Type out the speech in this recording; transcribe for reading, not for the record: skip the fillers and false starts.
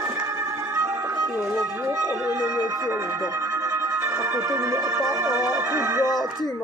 Io love you all enemy. À côté de.